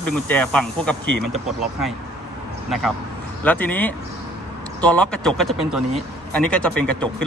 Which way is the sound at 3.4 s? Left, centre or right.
Centre.